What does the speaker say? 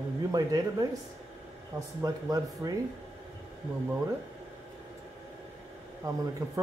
Review my database. I'll select lead-free. We'll load it. I'm going to confirm.